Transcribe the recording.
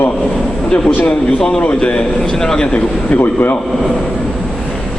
현재 보시는 유선으로 이제 통신을 하게 되고 있고요.